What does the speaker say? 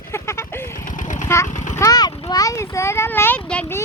คาดไว้เสยนั่นเล็กอย่างเดี